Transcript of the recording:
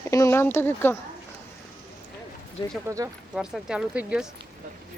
એનું નામ તો કે જોઈ શકો છો, વરસાદ ચાલુ થઈ ગયો છે.